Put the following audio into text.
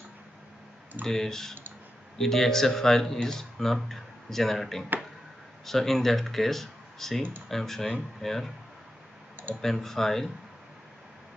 This EDXF file is not generating. So in that case, see, I am showing here open file.